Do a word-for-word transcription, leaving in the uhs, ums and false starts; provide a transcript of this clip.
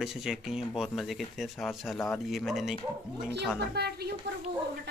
से चेक किए हैं, बहुत मज़े के थे। साथ सलाद, ये मैंने नहीं नहीं खाना। बैठ रही ऊपर वो।